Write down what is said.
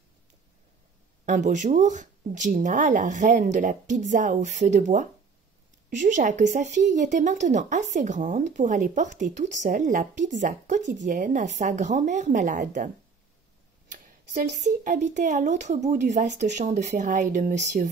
Un beau jour, Gina, la reine de la pizza au feu de bois, jugea que sa fille était maintenant assez grande pour aller porter toute seule la pizza quotidienne à sa grand-mère malade. Celle-ci habitait à l'autre bout du vaste champ de ferraille de M.